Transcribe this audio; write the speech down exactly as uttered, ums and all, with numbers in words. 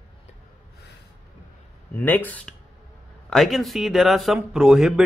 Next, I can see there are some prohibited.